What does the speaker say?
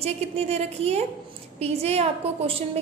कितनी दे रखी है, पीजे आपको क्वेश्चन में।